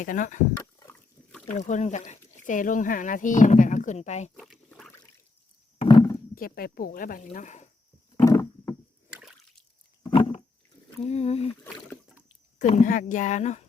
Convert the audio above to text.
กันเนาะ แต่ละคนก็เจลง5 นาทีมันก็เอาขึ้นไป เก็บไปปลูกแล้วแบบนี้เนาะ ขึ้นหักยาเนาะ.